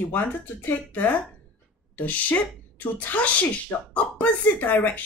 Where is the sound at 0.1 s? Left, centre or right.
Left.